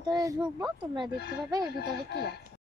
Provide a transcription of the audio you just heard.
ভিতরে ঢুকবো, তোমরা দেখতে পাবে এর ভিতরে কি আছে।